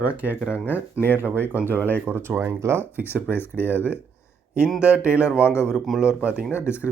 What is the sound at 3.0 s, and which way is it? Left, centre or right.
Speech, right.